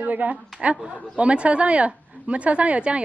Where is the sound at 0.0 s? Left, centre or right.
Right.